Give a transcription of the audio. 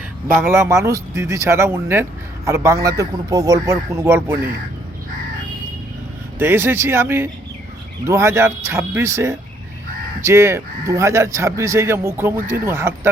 বাংলা মানুষ দিদি ছাড়া অন্যের আর বাংলাতে কোনো প্রকল্পের কোনো গল্প নেই। তো এসেছি আমি 2026-এ, যে 2026-এ যে মুখ্যমন্ত্রীর হাতটা।